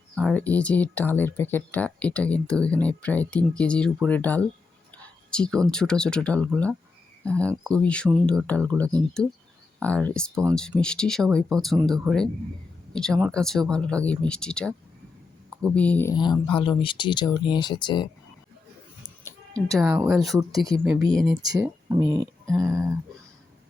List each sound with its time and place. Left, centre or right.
0.2 s speech: centre
9.8 s speech: centre
19.2 s music: centre
20.1 s speech: centre
20.8 s speech: centre
21.1 s speech: centre
21.4 s speech: centre